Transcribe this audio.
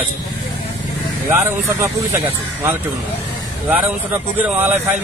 11:59मा पुगिसकेको छु उहाँको टेबलमा। 11:59मा पुगेर उहाँलाई फाइल।